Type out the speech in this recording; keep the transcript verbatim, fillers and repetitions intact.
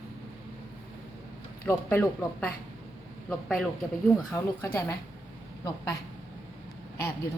หลบไปลูกหลบไป หลบไปลูกอย่าไปยุ่งกับเขาลูกเข้าใจไหมหลบไป แอบอยู่ตรง